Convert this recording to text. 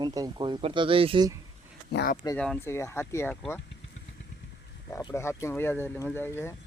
કોઈ કરતા જઈએ છીએ ને આપણે જવાનું છે હાથી હાંકવા. આપણે હાથીમાં વયા જાય એટલે મજા આવી જાય.